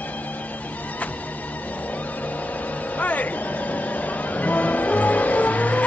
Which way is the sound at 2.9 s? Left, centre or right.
Left.